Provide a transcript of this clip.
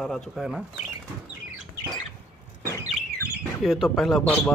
आ चुका है ना। ये तो पहला बार।